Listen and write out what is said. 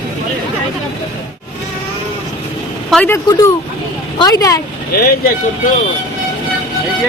ওই দেখ কুটু, ওই দেখ। এই যে কুটু, এই যে।